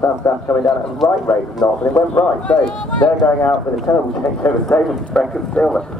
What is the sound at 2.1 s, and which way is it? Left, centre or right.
Speech, left.